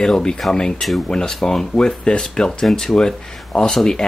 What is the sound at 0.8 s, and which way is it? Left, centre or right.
Speech, centre.